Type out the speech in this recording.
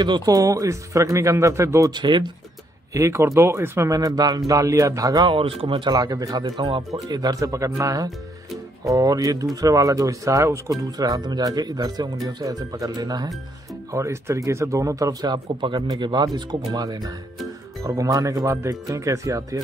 दोस्तों इस फिरकनी के अंदर थे दो छेद, एक और दो। इसमें मैंने डाल लिया धागा और इसको मैं चला के दिखा देता हूँ आपको। इधर से पकड़ना है और ये दूसरे वाला जो हिस्सा है उसको दूसरे हाथ में जाके इधर से उंगलियों से ऐसे पकड़ लेना है और इस तरीके से दोनों तरफ से आपको पकड़ने के बाद इसको घुमा देना है और घुमाने के बाद देखते हैं कैसी आती है।